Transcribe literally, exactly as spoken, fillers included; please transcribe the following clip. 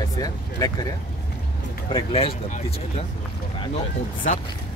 Лекаря преглежда птичката, но отзад.